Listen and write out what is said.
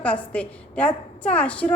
असते. त्याचा आशीर्वाद.